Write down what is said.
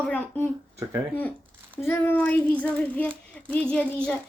Dobra, Czekaj. Żeby moi widzowie wiedzieli, że